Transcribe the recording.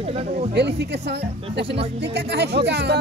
Ele fica só defendendo, tem que agarrar esse cara.